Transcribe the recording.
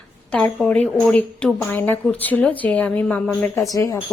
তারপরে ওর একটু বায়না করছিল যে আমি মামামের কাছে যাব।